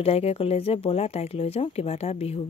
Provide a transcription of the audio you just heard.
দদায়েকে ক'লে যে ব'লা তাইক লৈ যাওঁ, কিবা এটা বিহু।